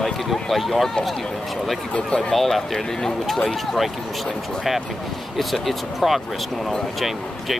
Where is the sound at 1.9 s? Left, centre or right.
Left.